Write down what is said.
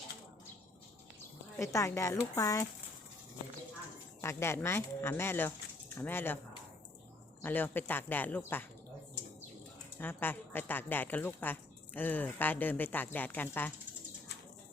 ไปตากแดดลูกไป ตากแดดไหมหาแม่เร็ว หาแม่เร็ว มาเร็วไปตากแดดลูกไป นะไปตากแดดกันลูกไป เออ ไปเดินไปตากแดดกันไป